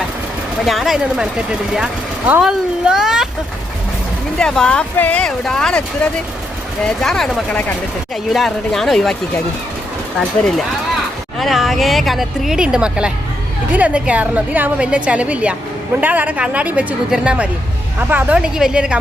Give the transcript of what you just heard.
അപ്പൊ ഞാനതിനൊന്നും മെനക്കെട്ടിട്ടില്ല. അല്ലാ, നിന്റെ വാപ്പേ എവിടാണ് എത്തുന്നത്? ബേജാറാണ് മക്കളെ കണ്ടിട്ട്. കയ്യൂല പറഞ്ഞിട്ട് ഞാൻ ഒഴിവാക്കി കഴിഞ്ഞു, താല്പര്യമില്ല. ഞാനാകെ കന 3D ഉണ്ട് മക്കളെ. ഇതിലൊന്ന് കയറണം. ഇതിനാകുമ്പോൾ വലിയ ചെലവില്ല. മുണ്ടാതെ അവിടെ കണ്ണാടി വെച്ച് കുതിർന്നാൽ മതി. അപ്പൊ അതുകൊണ്ട് എനിക്ക് വലിയൊരു.